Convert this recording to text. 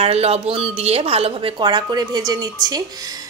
লবণ দিয়ে ভালোভাবে কড়া করে ভেজে নিচ্ছি।